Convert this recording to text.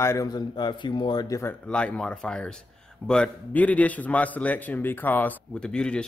Items and a few more different light modifiers. But Beauty Dish was my selection because with the Beauty Dish,